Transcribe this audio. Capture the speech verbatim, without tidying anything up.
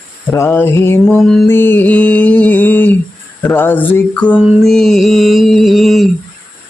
റാഹിമും നീ, റാസിക്കും നീ.